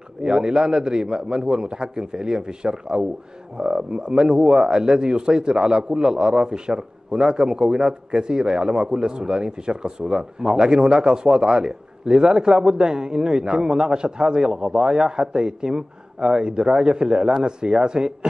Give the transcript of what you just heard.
يعني لا ندري من هو المتحكم فعليا في الشرق أو من هو الذي يسيطر على كل الآراء في الشرق. هناك مكونات كثيرة يعلمها كل السودانيين في شرق السودان، لكن هناك أصوات عالية. لذلك لابد أنه يتم مناقشة هذه القضايا حتى يتم إدراجها في الإعلان السياسي.